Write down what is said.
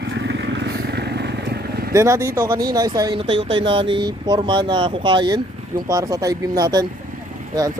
Then na dito kanina isa inutay-utay na ni Foreman na hukayin yung para sa tie beam natin. Ayan.